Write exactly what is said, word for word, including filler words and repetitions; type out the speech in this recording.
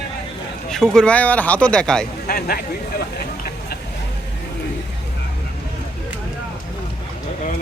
শুকুর ভাই আবার হাতও দেখায়।